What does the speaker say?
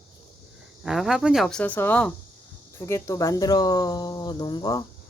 화분이 없어서 두 개 또 만들어 놓은 거.